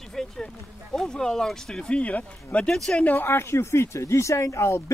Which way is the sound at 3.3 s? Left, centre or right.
Left.